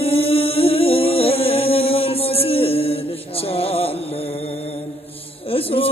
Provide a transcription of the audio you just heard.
እንመስልሻለን።